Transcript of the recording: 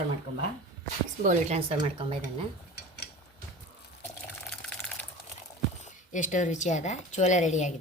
ಮಾಡ್ಕೊಂಬ, bowl transfer ಮಾಡ್ಕೊಂಬ ಇದನ್ನು. ಎಷ್ಟೋ ರುಚಿಯಾದ ಚೋಲೆ ರೆಡಿಯಾಗಿದೆ.